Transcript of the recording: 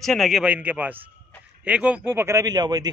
अच्छे नगे भाई इनके पास। एक वो बकरा भी ले आओ भाई।